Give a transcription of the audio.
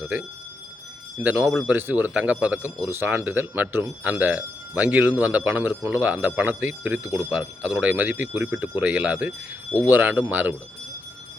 இந்த நோபல் பரிசு ஒரு தங்கப்பதக்கம், ஒரு சான்றிதழ் மற்றும் அந்த வங்கியிலிருந்து வந்த பணம் இருக்கும் அல்லவா, அந்த பணத்தை பிரித்து கொடுப்பார்கள். அதனுடைய மதிப்பை குறிப்பிட்டு கூற இயலாது, ஒவ்வொரு ஆண்டும் மாறுபடும்.